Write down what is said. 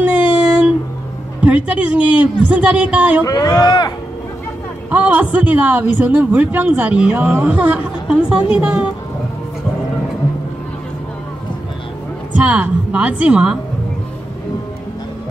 는 별자리 중에 무슨 자리일까요? 아, 맞습니다. 미소는 물병자리예요. 감사합니다. 자, 마지막.